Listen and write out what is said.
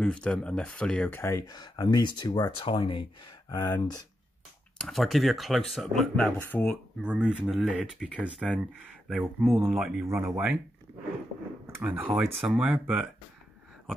Moved them and they're fully okay. And these two were tiny. And if I give you a close-up look now before removing the lid, because then they will more than likely run away and hide somewhere. But I'll